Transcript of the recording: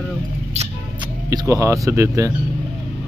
इसको हाथ से देते हैं।